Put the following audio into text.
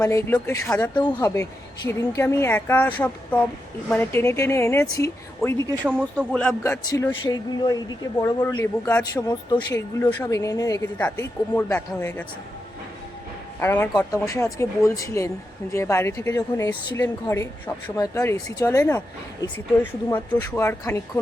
মানে এগুলোকে সাজাতেও হবে। সেদিনকে আমি একা সব টব মানে টেনে টেনে এনেছি, ওইদিকে সমস্ত গোলাপ গাছ ছিল সেইগুলো, এইদিকে বড় বড় লেবু গাছ সমস্ত সেইগুলো সব এনে এনে রেখেছি, তাতেই কোমর ব্যথা হয়ে গেছে। আর আমার কর্তামশাই আজকে বলছিলেন যে বাইরে থেকে যখন এসছিলেন ঘরে, সবসময় তো আর এসি চলে না, এসি তো শুধুমাত্র শোয়ার খানিকক্ষণ।